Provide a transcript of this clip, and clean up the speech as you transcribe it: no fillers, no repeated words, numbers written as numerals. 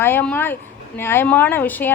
நியாயமான விஷயம்.